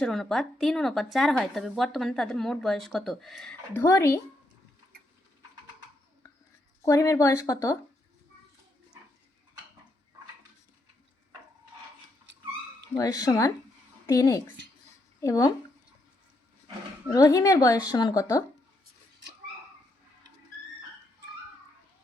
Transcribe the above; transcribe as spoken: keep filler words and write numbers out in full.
অনুপাত তিন অনুপাত চার হয়, তবে বর্তমানে তাদের মোট বয়স কত? ধরি করিমের বয়স কত? বয়স সমান তিন এক্স এবং রহিমের বয়স সমান কত?